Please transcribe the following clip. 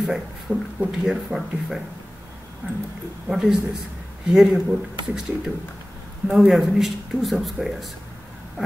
Put here 45. And what is this? Here you put 62. Now we have finished two subsquares.